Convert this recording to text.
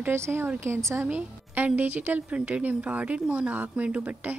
Dress है organza में and digital printed embroidered monarch में दुपट्टा।